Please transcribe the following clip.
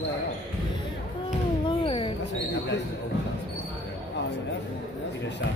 Oh, Lord. Oh, yeah, that's.